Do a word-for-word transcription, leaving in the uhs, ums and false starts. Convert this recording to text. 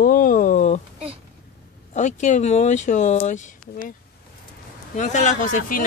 Oh. Ay, qué hermosos. A ver. ¿Dónde está la Josefina?